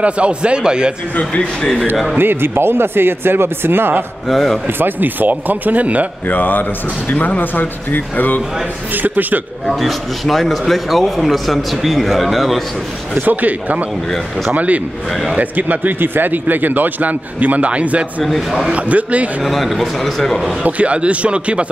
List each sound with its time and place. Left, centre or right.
0.0 s speech: right
1.1 s speech: left
2.1 s speech: right
4.3 s speech: centre
4.6 s speech: right
6.2 s speech: left
8.9 s speech: right
9.7 s speech: centre
13.2 s speech: right
18.2 s speech: centre
18.7 s speech: right
19.4 s speech: centre
20.6 s speech: right